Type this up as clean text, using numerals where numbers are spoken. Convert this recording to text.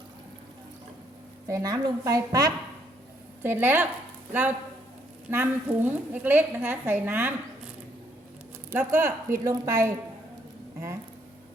ใส่น้ำลงไปปั๊บ เสร็จแล้วเรา นำถุงเล็กๆนะคะ ใส่น้ำ แล้วก็ปิดลงไป นะคะ